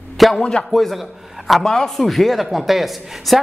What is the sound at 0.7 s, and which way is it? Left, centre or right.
A man's voice, centre.